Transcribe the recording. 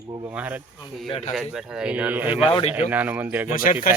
ગોગા મહારાજ. બેઠા છે. એ નાનું મંદિર અગરબત્તી.